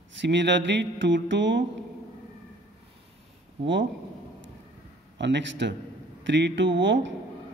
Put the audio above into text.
Similarly 2 2 O, next 3 2 O.